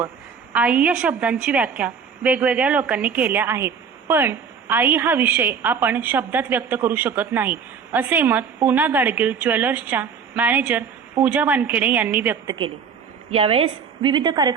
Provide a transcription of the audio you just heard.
आई या शब्दांची व्याख्या वेगवेगळ्या लोकांनी केल्या आहेत, पण आई हा विषय आपण शब्दात व्यक्त करू शकत नाही, असे मत पूना गाडगीळ ज्वेलर्सच्या मॅनेजर पूजा वानखेडे यांनी व्यक्त केले. यावेळेस विविध कार्यक्रम.